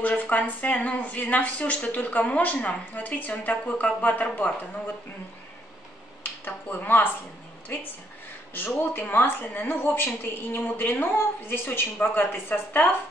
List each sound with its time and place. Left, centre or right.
0.0 s a woman's voice: left
6.4 s a woman's voice: left